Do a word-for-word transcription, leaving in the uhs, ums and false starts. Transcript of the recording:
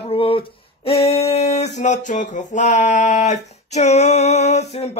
Route is not joke of life. Choosing.